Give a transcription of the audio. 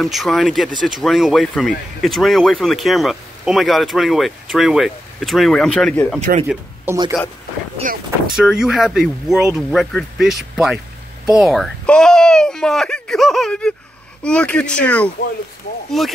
I'm trying to get this. It's running away from me. It's running away from the camera. Oh my God, it's running away. It's running away. It's running away. I'm trying to get it. I'm trying to get it. Oh my God. No. Sir, you have a world record fish by far. Oh my God. Look at you. Look.